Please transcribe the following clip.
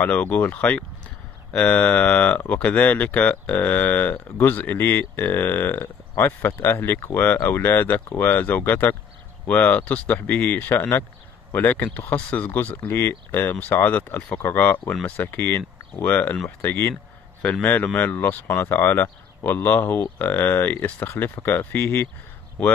على وجوه الخير، وكذلك جزء لعفة أهلك وأولادك وزوجتك وتصلح به شأنك، ولكن تخصص جزء لمساعدة الفقراء والمساكين والمحتاجين. فالمال مال الله سبحانه وتعالى، والله يستخلفك فيه.